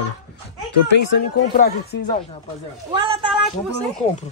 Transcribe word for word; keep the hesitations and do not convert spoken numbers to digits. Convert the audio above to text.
Tô pensando em comprar, o que vocês acham, rapaziada? O Alan tá lá com você? Compro ou não compro?